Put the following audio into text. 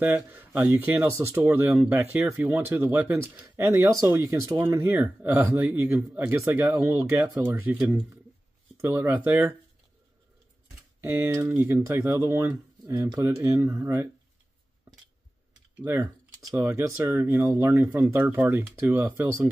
That. You can also store them back here if you want to, the weapons, and they also, you can store them in here. I guess they got own little gap fillers. You can fill it right there, and you can take the other one and put it in right there. So I guess they're, you know, learning from third party to fill some.